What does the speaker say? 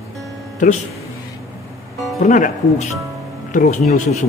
Terus pernah dak ku terus nyelu susu?